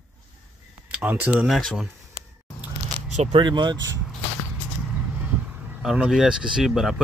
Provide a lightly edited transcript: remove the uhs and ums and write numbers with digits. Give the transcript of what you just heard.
On to the next one. So pretty much, I don't know if you guys can see, but I put